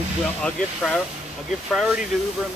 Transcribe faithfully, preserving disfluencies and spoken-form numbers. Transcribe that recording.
Well, I'll give prior I'll give priority to Uber and.